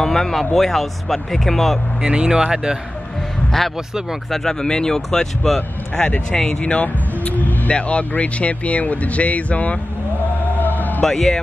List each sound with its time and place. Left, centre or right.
0.0 s speech: centre
2.0 s speech: right
4.3 s speech: centre
6.5 s speech: left
10.6 s music: left
11.1 s speech: centre